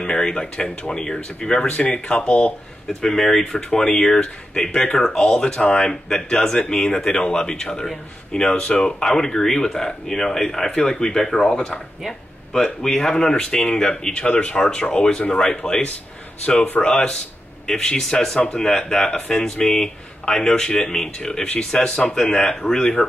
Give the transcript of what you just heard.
Married like 10, 20 years. If you've ever seen a couple that's been married for 20 years, they bicker all the time. That doesn't mean that they don't love each other. Yeah. You know, so I would agree with that. You know, I feel like we bicker all the time. Yeah. But we have an understanding that each other's hearts are always in the right place. So for us, if she says something that offends me, I know she didn't mean to. If she says something that really hurt